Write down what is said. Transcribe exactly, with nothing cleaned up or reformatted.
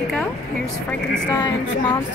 You go. Here's Frankenstein's monster.